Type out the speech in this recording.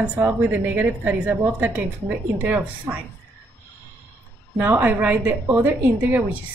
Cancel with the negative that is above that came from the integral of sine. Now I write the other integral, which is